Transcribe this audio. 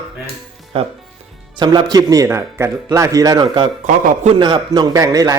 แม่น ครับ สำหรับคลิปนี้นะกันลาพี่ลาน้องก็ขอขอบคุณนะครับน้องแบงค์หลายๆ